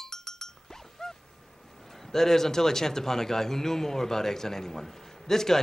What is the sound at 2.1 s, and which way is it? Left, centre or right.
A man's voice, centre.